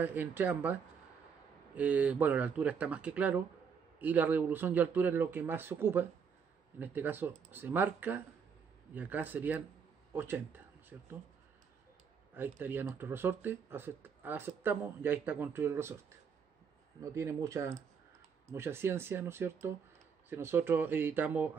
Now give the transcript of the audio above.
Entre ambas, bueno, la altura está más que claro, y la revolución y altura es lo que más se ocupa. En este caso se marca y acá serían 80, ¿no es cierto? Ahí estaría nuestro resorte. Aceptamos y ahí está construido el resorte. No tiene mucha, mucha ciencia, ¿no es cierto? Si nosotros editamos.